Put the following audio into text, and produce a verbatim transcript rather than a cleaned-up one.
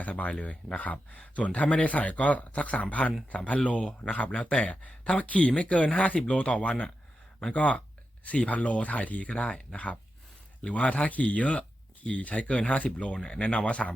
สบายๆเลยนะครับ ส่วนถ้าไม่ได้ใส่ก็สัก สามพัน สามพัน โลนะครับ แล้วแต่ถ้าขี่ไม่เกิน ห้าสิบ โลต่อวันอ่ะ มันก็ สี่พัน โลถ่ายทีก็ได้นะครับ หรือว่าถ้าขี่เยอะขี่ใช้เกิน ห้าสิบ โลเนี่ยแนะนำว่า